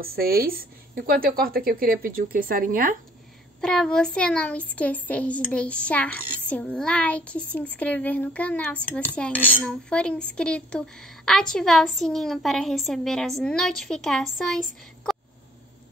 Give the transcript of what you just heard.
Vocês. Enquanto eu corto aqui, eu queria pedir o que, Sarinha? Para você não esquecer de deixar o seu like, se inscrever no canal se você ainda não for inscrito, ativar o sininho para receber as notificações.